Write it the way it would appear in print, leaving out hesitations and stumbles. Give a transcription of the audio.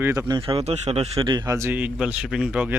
আপনাকে স্বাগত। সরাসরি হাজী ইকবাল শিপিং ডকে।